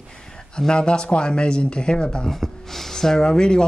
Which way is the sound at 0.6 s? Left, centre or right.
Left.